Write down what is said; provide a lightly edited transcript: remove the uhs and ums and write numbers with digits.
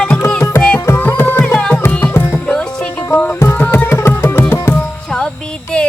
নার্গিসে ফুল আমি, রসিক ভ্রমর তুমি, সবই।